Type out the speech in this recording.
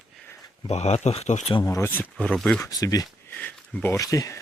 Багато хто в цьому році поробив собі борті.